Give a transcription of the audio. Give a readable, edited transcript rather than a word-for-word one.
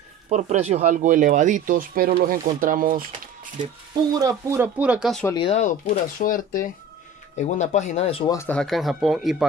Por precios algo elevaditos, pero los encontramos de pura, pura, pura casualidad o pura suerte en una página de subastas acá en Japón y